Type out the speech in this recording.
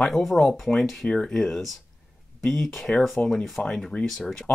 My overall point here is be careful when you find research.